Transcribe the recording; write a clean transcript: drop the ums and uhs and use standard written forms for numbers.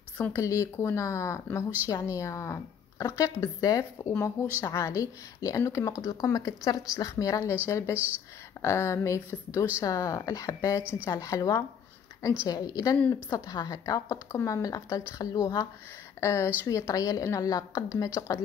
بسمك اللي يكون ماهوش يعني رقيق بزاف وماهوش عالي، لأنه كما قلت لكم ما كثرتش الخميره على جال باش ما يفسدوش الحبات نتاع الحلوى نتاعي. إذا نبسطها هكا، قلت لكم من الأفضل تخلوها شوية طرية، لأنه على قد ما تقعد.